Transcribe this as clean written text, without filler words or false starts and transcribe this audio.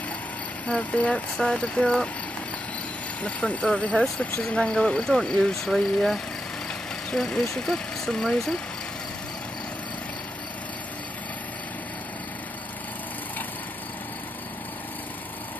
of the outside of the front door of your house, which is an angle that we don't usually get for some reason.